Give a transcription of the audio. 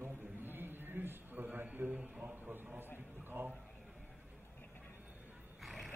De l'illustre vainqueur Grand Cross Grand.